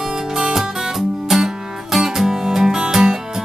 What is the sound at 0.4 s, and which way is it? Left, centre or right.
Music, centre.